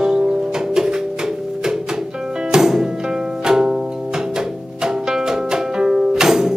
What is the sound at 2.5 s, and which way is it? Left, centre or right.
Music, centre.